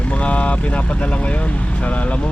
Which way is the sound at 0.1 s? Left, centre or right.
Left.